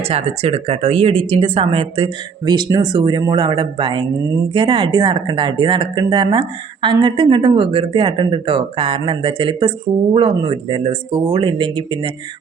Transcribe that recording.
ചതച്ചെടുക്കുക കേട്ടോ. ഈ എഡിറ്റിന്റെ സമയത്ത് വിഷ്ണു സൂര്യമോളും അവിടെ ഭയങ്കര അടി നടക്കണ്ട. അടി നടക്കണ്ട പറഞ്ഞാൽ അങ്ങോട്ടും ഇങ്ങോട്ടും വികൃതി ആട്ടുണ്ട് കേട്ടോ. കാരണം എന്താ വെച്ചാൽ ഇപ്പോൾ സ്കൂളൊന്നും ഇല്ലല്ലോ. സ്കൂളില്ലെങ്കിൽ പിന്നെ